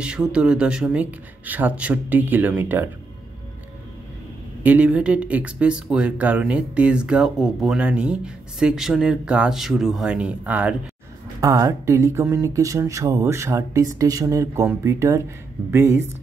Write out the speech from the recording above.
17.67 kilometre. Elevated এক্সপ্রেসওয়ের কারণে তেজগাঁও ও বনানী সেকশনের কাজ শুরু হয়নি। আর টেলিকমিউনিকেশন সহ 60টি স্টেশনের কম্পিউটার বেসড।